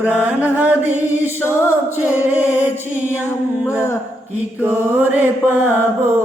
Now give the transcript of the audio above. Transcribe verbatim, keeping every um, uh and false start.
কোরআন হাদিস সব ছেড়েছি আমরা, কি করে পাবো?